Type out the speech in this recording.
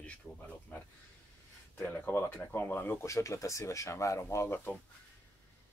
Is próbálok, mert tényleg, ha valakinek van valami okos ötlete, szívesen várom, hallgatom.